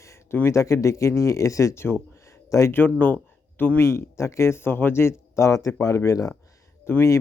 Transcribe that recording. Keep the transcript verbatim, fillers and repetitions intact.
তুমি তাকে ডেকে নিয়ে এসেছো, তাই জন্য তুমি তাকে সহজে তাড়াতে পারবে না। তুমি।